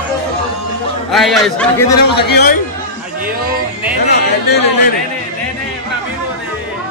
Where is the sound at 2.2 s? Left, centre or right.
Left.